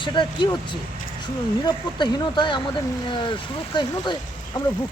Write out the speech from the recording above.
সেটা কি হচ্ছে? নিরাপত্তাহীনতায়, আমাদের সুরক্ষাহীনতায় আমরা ভুগছি।